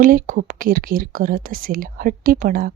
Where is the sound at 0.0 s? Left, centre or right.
Right.